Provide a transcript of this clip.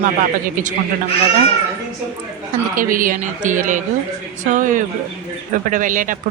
మా పాప చేపించుకుంటున్నాం కదా, అందుకే వీడియో అనేది తీయలేదు. సో ఇప్పుడు వెళ్ళేటప్పుడు.